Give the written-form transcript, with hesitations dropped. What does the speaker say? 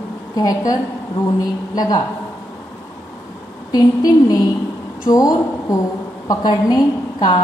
कहकर रोने लगा। टिनटिन ने चोर को पकड़ने का।